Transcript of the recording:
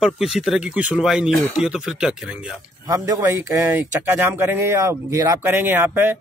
पर किसी तरह की कोई सुनवाई नहीं होती है तो फिर क्या करेंगे आप? हम देखो भाई, चक्का जाम करेंगे या घेराव करेंगे यहाँ पे।